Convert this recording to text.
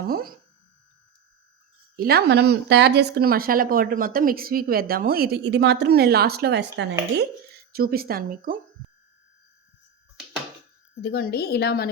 ఇలా మనం తయారు చేసుకున్న మసాలా పౌడర్ మొత్తం మిక్సీకి వేద్దాము. ఇది మాత్రం నేను లాస్ట్లో వేస్తానండి, చూపిస్తాను మీకు. ఇదిగోండి, ఇలా.